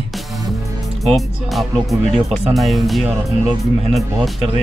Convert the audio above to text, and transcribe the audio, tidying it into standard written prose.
Hope आप लोग को वीडियो पसंद आई होगी और हम लोग भी मेहनत बहुत कर रहे।